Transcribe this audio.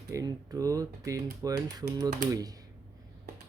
Into 3.02।